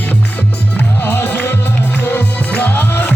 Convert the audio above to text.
రాజులకు.